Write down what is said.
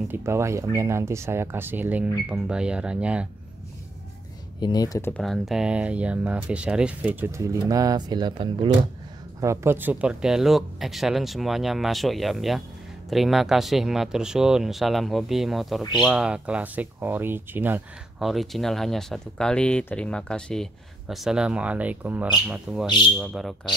Di bawah ya Om ya, nanti saya kasih link pembayarannya. Ini tutup rantai Yamaha V series V75 V80 robot super deluxe excellent, semuanya masuk ya Om ya. Terima kasih, matur suwun. Salam hobi motor tua klasik original. Original hanya satu kali. Terima kasih. Wassalamualaikum warahmatullahi wabarakatuh.